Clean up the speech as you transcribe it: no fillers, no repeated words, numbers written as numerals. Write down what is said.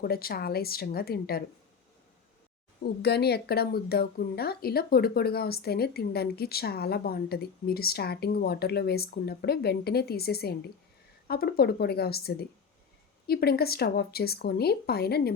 కూడా చాలా ఇష్టంగా తింటారు. ఉగ్గాని ఎక్కడ ముద్దవకుండా ఇలా పొడి పొడిగా వస్తేనే తినడానికి చాలా బాగుంటుంది. మీరు స్టార్టింగ్ వాటర్లో వేసుకున్నప్పుడు వెంటనే తీసేసేయండి, అప్పుడు పొడి పొడిగా వస్తుంది. ఇప్పుడు ఇంకా స్టవ్ ఆఫ్ చేసుకొని పైన.